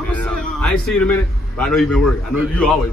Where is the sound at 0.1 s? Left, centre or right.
Centre.